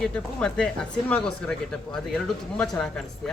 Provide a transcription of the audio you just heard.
Getup ಮತ್ತೆ ಆ ಸಿನಿಮಾಗೋಸ್ಕರ getup, ಅದು ಎರಡು ತುಂಬಾ ಚೆನ್ನಾಗಿ ಕಾಣಿಸ್ತೀಯ.